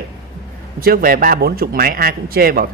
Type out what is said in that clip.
Trước về 30-40 máy ai cũng chê bảo.